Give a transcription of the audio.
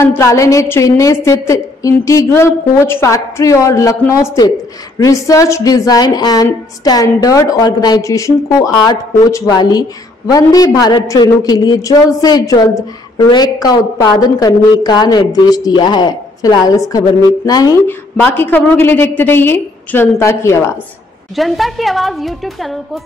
मंत्रालय ने चेन्नई स्थित integral coach factory और लखनऊ स्थित research design and standard organisation को 8 कोच वाली वंदे भारत ट्रेनों के लिए जल्द से जल्द रेक का उत्पादन करने का निर्देश दिया है। फिलहाल इस खबर में इतना ही। बाकी खबरों के लिए देखते रहिए जनता की आवाज। जनता की आवाज यूट्यूब चैनल को।